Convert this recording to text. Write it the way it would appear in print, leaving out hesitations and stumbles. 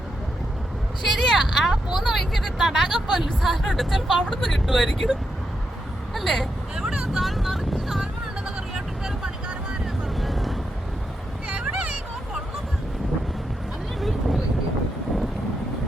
ശരിയാ, ആ പോകുന്ന വഴിക്ക് ഒരു തടാകം പോലെ സാധനമുണ്ട്, ചിലപ്പോ അവിടുന്ന് കിട്ടുമായിരിക്കും അല്ലേ? എവിടെ നിറച്ച് സാൽമൺ ഉണ്ടെന്നൊക്കെ റിയോട്ടിന്റെ പണിക്കാരന്മാര് പറഞ്ഞത്. എവിടെയാ ഈ കൊള്ളത്? അതിനെ വിളിച്ചു ചോദിക്കും.